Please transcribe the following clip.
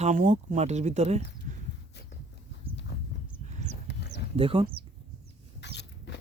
শামুক মাটির ভিতরে, দেখুন।